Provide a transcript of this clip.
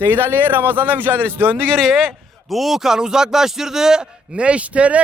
Seyit Ali Ramazan'la mücadelesi döndü geriye. Doğukan uzaklaştırdı. Neşter'e.